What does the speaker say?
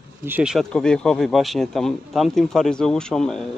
Dzisiaj świadkowie Jehowy właśnie tamtym faryzeuszom